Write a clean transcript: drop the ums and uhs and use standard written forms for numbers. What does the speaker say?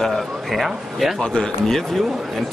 Pair for the near view and